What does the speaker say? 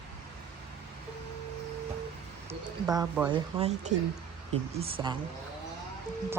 บ่าวบอยฮอยถิ่น ถิ่นอีสาน